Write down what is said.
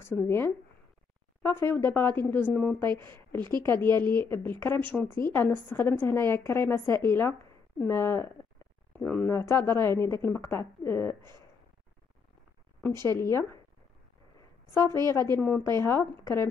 مزيان. صافي، ودابا غادي ندوز نمونطي الكيكه ديالي بال crème chantilly. أنا استخدمت هنايا كريمة سائله، ما نعتذر يعني داك المقطع مشى ليا. صافي غادي نمونطيها بكريم.